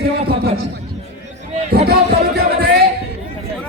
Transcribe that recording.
सेवा थापाची खटाव तालुक्यामध्ये.